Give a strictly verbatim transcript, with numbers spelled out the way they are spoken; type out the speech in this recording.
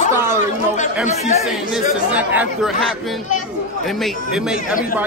Style, you know, M C saying this and that after it happened, it made it made everybody.